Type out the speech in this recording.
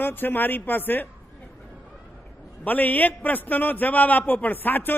છે મારી પાસે, ભલે એક પ્રશ્નનો જવાબ આપો પણ સાચો.